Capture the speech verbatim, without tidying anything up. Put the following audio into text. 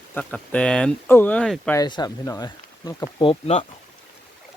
ตักกะแตนโอ้ยไปซ้ำพี่น้องเอ้ยมันกระปบเนาะ